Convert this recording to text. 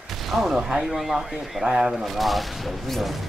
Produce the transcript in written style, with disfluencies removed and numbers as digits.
I don't know how you unlock it, but I haven't unlocked, so who knows.